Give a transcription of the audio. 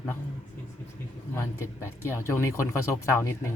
เนาะ 40 40 ประมาณ7-8แก้วช่วงนี้คนเขาซบเซานิดนึง